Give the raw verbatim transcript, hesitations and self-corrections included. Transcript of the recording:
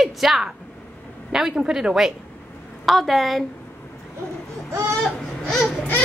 Good job. Now we can put it away. All done.